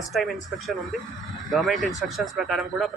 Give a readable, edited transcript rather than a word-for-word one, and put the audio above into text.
First time inspection ఉంది. Government instructions ప్రకారం కూడా.